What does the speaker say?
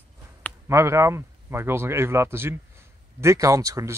Maar weer aan, maar ik wil ze nog even laten zien. Dikke handschoenen. Dus